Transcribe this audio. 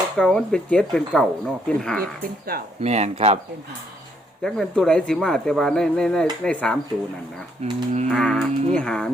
เก่ามันเป็นเจ็ดเป็นเก้าเนาะเป็นห้า เจ็ดเป็นเก้า แม่นครับ เป็นห้า จักเป็นตัวใดสิมาแต่ว่าในสามตัวนั่นนะ อืม หามีหา